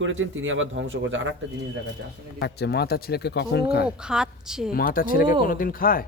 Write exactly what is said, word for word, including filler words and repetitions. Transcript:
করেছেন, তিনি আবার ধ্বংস করেছেন। আর একটা জিনিস দেখাচ্ছে, আসলে খাচ্ছে মা তার ছেলেকে কখন খায়? খাচ্ছে। মা তার ছেলেকে কোনোদিন খায়?